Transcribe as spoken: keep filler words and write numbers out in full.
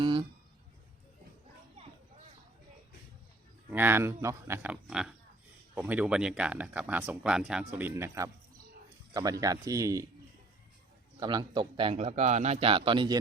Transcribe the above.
งานเนาะนะครับอ่ะ ผมให้ดูบรรยากาศนะครับมหาสงกรานต์ช้างสุรินทร์นะครับ กับบรรยากาศที่ กำลังตกแต่งแล้วก็น่าจะตอนเย็น